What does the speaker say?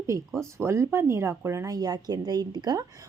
ಬೇಕೋ ಸ್ವಲ್ಪ ನೀರು ಹಾಕ್ಕೊಳ್ಳೋಣ. ಯಾಕೆಂದರೆ ಈಗ.